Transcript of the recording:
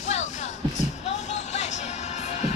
Welcome to Mobile Legends!